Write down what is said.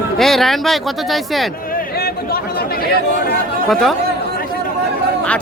এই রায়ন ভাই, কত চাইছেন? কত?